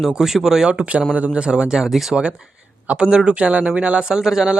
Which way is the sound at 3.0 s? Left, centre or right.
Centre.